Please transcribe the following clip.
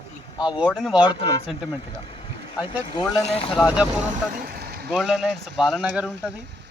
ఆ వర్డ్ని వాడుతున్నాం సెంటిమెంట్గా. అయితే గోల్డెన్ నైట్స్ రాజాపూర్ ఉంటుంది, గోల్డెన్ నైట్స్ బాలనగర్ ఉంటుంది.